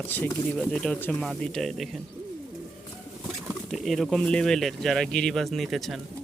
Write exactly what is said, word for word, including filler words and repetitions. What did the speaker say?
আছে গিরিবাজ, এটা হচ্ছে মাদিটাই দেখেন। তো এরকম লেভেলের যারা গিরিবাজ নিতে চান।